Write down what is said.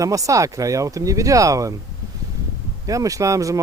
Masakra, ja o tym nie wiedziałem. Ja myślałem, że